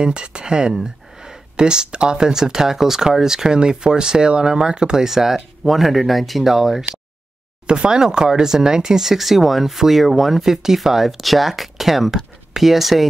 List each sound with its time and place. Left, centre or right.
0.0 s speech: right; by 6.9 s centre
7.6 s speech: right; by 13.1 s centre